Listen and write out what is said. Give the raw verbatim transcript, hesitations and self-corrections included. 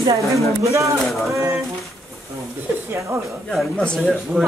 Bu da e, süs yani o. Yani masaya koy.